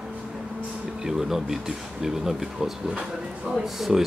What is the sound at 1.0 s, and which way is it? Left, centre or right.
Speech, centre.